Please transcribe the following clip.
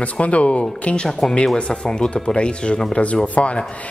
Mas quem já comeu essa fonduta por aí, seja no Brasil ou fora,